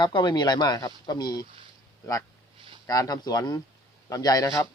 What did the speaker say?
ครับก็ไม่มีอะไรมากครับ ก็มี หลัก การทำสวน ลำไยนะครับ